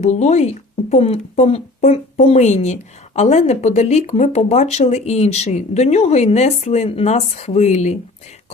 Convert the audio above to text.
Було й у помині, але неподалік ми побачили інший, до нього й несли нас хвилі.